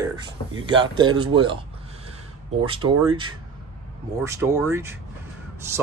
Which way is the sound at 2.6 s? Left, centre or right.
Centre.